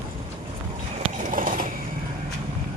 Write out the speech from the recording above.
(no speech)